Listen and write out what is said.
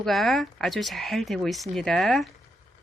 아주 잘 되고 있습니다.